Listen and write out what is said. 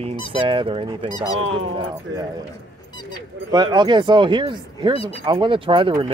Being said or anything about her getting out. Yeah. But okay, so here's I'm going to try to remember.